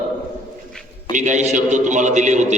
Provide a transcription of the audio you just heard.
मी काही शब्द तुम्हाला दिले होते.